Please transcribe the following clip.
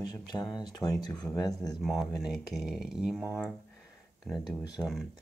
Push-up challenge 22 for best. This is Marvin, aka eMarv. Gonna do some